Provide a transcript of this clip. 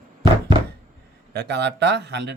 কালারটা 100।